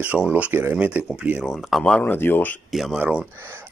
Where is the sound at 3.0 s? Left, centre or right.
Centre.